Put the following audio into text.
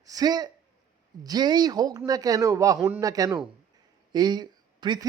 সে যেই হোক না কেন বা হন না কেন, এই পৃথিবী।